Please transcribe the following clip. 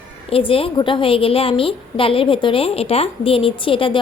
এই যে ঘোটা হয়ে গেলে আমি ডালের ভেতরে এটা দিয়ে নিচ্ছি। এটা।